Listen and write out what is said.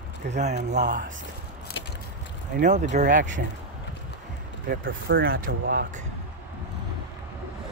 Because I am lost. I know the direction, but I prefer not to walk.